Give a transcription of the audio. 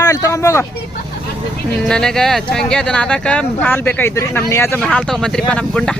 ಅಲ್ಲಿ ತೊಗೊಂಬೋಗ. ನನಗೆ ಚಂಗೆ ಅದನ್ನ ಅದಕ್ಕೆ ಹಾಲು ಬೇಕಾಯ್ತ್ರಿ. ನಮ್ಮ ನಿಯಾಜಮ್ಮ ಹಾಲು ತೊಗೊಂಬಂತ್ರಿಪ್ಪ ನಮ್ಮ ಗುಂಡ.